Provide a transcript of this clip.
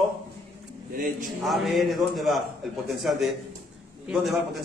Derecho. ABR, ¿dónde va el potencial de? ¿Dónde va el potencial?